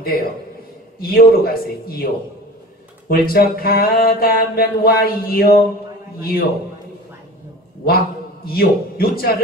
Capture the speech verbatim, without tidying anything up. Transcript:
돼요. 이오로 가세요. 이오. 울적하다면 와이오, 이오, 와, 이오. 요자를.